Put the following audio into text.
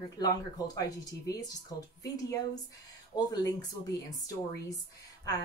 longer called IGTV, it's just called videos. All the links will be in stories.